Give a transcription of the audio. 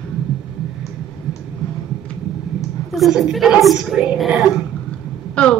It doesn't fit on the screen now. Oh.